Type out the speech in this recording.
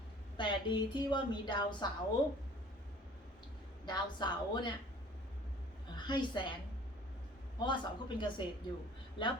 แต่ดีที่ว่ามีดาวเสาร์ ดาวเสาร์เนี่ย ให้แสง เพราะว่าเสาร์ก็เป็นเกษตรอยู่แล้ว